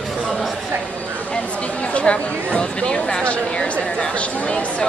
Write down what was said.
And speaking of traveling the world, Video Fashion airs internationally, so